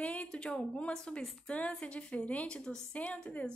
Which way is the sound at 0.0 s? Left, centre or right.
Left.